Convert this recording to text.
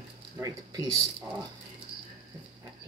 Break a piece off.